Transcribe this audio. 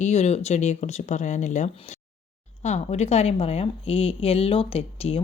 ഈ ഒരു ചെടിയെക്കുറിച്ച് പറയാനില്ല. ഒരു കാര്യം പറയാം. ഈ യെല്ലോ തെറ്റിയും.